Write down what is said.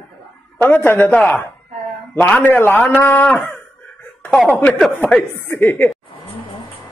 等一陣就得啦。係啊。懶你就懶啦，燙你都費事。